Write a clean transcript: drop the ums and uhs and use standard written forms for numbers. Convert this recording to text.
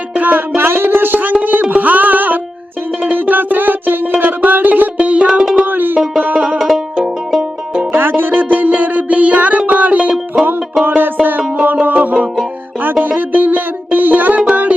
নাই রে সাঙ্গি ভাত, চিংড়ি যাচ্ছে চিংড়ার বাড়ি বিয়া করিবা। আগের দিনের বিয়ার বাড়ি ফম পড়েছে মনোহর, আগের দিনের বিয়ার বাড়ি।